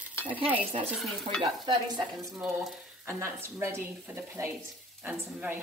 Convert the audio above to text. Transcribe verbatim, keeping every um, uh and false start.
Okay, so that just needs probably about thirty seconds more, and that's ready for the plate and some very